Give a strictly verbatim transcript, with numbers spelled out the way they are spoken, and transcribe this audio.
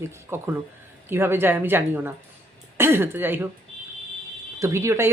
দেখি কখনো কীভাবে যায় আমি জানিও না। তো যাই হোক, তো ভিডিওটাই।